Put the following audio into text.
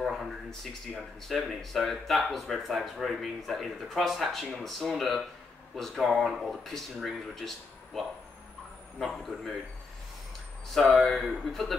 160, 170. So that was red flags already, means that either the cross hatching on the cylinder was gone or the piston rings were just, well, not in a good mood. So we put the